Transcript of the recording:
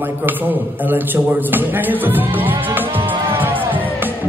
Microphone and let your words ring. Now here's a